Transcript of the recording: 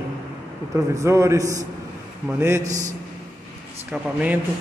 Retrovisores, manetes, escapamento.